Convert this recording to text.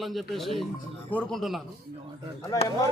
అని చెప్పేసి కోరుకుంటున్నాను.